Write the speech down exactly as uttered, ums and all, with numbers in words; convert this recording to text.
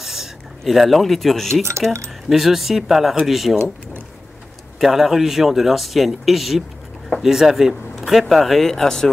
Et la langue liturgique, mais aussi par la religion, car la religion de l'ancienne Égypte les avait préparés à ce.